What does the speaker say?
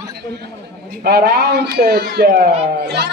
आराम से चल।